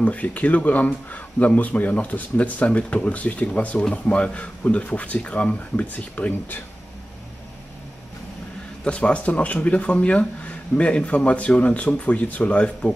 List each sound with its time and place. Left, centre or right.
0.0 s speech: left
8.8 s speech: left